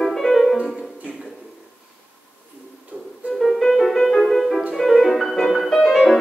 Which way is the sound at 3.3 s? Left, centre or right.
Centre.